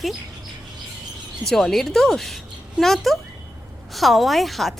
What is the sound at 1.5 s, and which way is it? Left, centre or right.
A woman's voice, centre.